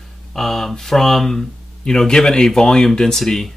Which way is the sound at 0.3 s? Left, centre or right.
Centre.